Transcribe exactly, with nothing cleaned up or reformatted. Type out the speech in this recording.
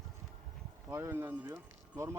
Sağa yönlendiriyor. Normal.